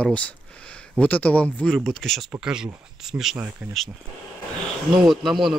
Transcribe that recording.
Мороз. Вот это вам выработка, сейчас покажу. Смешная, конечно. Ну вот, на моно.